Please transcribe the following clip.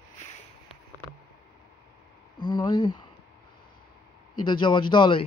No i idę działać dalej.